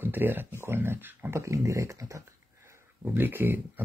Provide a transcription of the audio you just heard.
Kontrirati nikoli nič, ampak indirektno tako. V obliki.